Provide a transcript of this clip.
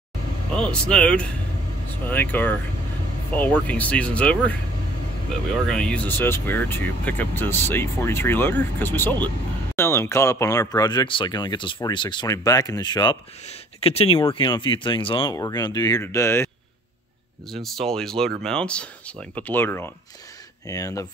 Well, it snowed, so I think our fall working season's over, but we are going to use this excavator to pick up this 843 loader because we sold it. Now that I'm caught up on our projects, I'm going to get this 4620 back in the shop and continue working on a few things on it. What we're going to do here today is install these loader mounts so I can put the loader on. And I've